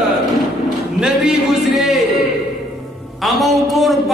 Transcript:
نبی گُزرے، یِمو کوٚر۔